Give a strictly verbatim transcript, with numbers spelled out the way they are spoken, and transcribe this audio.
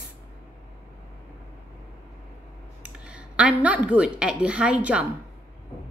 I'm not good at the high jump.